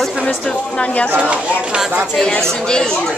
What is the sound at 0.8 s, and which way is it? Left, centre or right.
Speech, left.